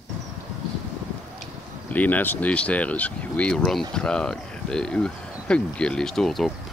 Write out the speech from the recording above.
Blir nesten hysterisk. We Run Prague. Det er uhyggelig stort opp.